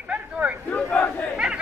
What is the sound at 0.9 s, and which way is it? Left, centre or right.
Battle cry, centre.